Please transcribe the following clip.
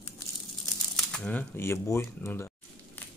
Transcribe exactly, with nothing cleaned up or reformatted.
Ебой, ну да.